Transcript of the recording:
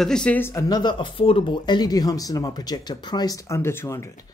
So this is another affordable LED home cinema projector priced under 200.